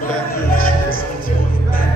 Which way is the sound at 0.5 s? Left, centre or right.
Left.